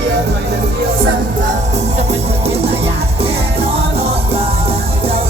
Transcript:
จะเป็นตาย้านแท้นอนนอนลาเจ้า